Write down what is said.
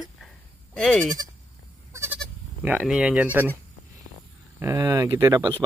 Hey. Nak ni yang jantan ni. Ha, kita dapat.